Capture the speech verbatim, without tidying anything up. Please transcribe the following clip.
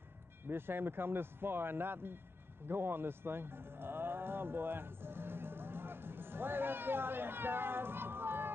Be ashamed to come this far and not go on this thing. Oh boy. Wave at the audience, guys.